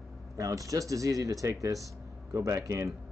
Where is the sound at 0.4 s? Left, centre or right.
Right.